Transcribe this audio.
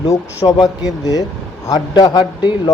লোকসভা কেন্দ্রে হাড্ডাহাড্ডি।